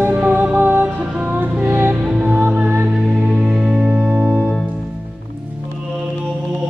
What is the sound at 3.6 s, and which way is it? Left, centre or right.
Music, centre.